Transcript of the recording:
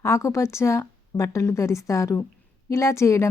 ఆకుపచ్చ బట్టలు ధరిస్తారు. ఇలా చేయడం.